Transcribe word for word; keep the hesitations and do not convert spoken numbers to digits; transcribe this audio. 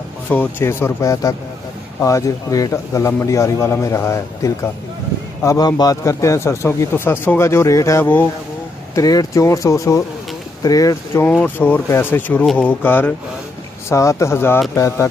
सौ छः सौ रुपये तक आज रेट गला मंडी आरिफवाला में रहा है तिल का। अब हम बात करते हैं सरसों की, तो सरसों का जो रेट है वो तिरेठ चौंसठ सौ सौ तिरेठ चौंसठ सौ रुपये से शुरू होकर सात हज़ार रुपये तक।